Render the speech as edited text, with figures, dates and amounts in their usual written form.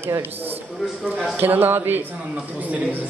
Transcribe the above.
Görürüz. Kenan abi. Sen anlat posterimizi.